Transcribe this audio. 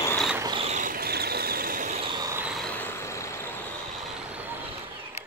(no speech)